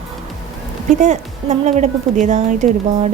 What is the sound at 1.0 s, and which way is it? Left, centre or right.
Speech, right.